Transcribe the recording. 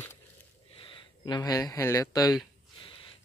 Năm 2004.